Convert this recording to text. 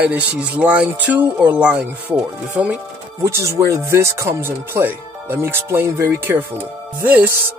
Either she's lying to or lying for, you feel me? Which is where this comes in play. Let me explain very carefully. This